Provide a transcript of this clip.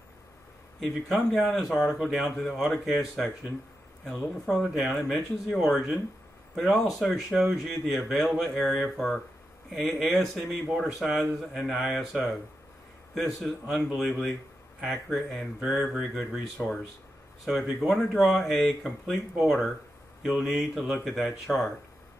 If you come down this article down to the AutoCAD section and a little further down, it mentions the origin, but it also shows you the available area for ASME border sizes and ISO. This is unbelievably accurate and very, very good resource. So if you're going to draw a complete border, you'll need to look at that chart.